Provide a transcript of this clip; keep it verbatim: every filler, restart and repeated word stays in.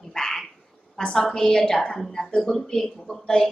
Người bạn. Và sau khi trở thành tư vấn viên của công ty.